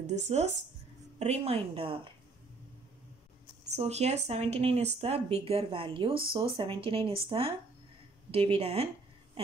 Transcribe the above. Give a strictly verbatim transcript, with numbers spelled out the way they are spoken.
This is remainder. So here seventy-nine is the bigger value. So seventy-nine is the dividend.